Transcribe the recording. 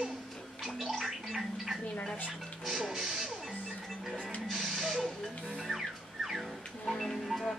I need an extra gold. And